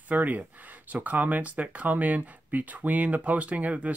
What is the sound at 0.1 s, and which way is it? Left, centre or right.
Speech, right.